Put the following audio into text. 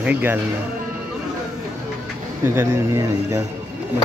Régale. Regardez bien, les gars.